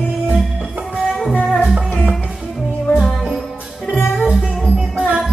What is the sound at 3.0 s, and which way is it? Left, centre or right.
Music, centre.